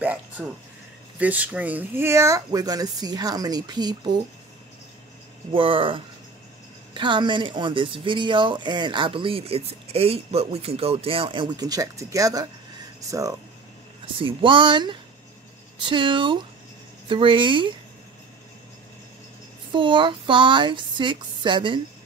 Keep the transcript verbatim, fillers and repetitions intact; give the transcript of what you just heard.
Back to this screen here, we're gonna see how many people were commented on this video, and I believe it's eight, but we can go down and we can check together. So I see one, two, three, four, five, six, seven,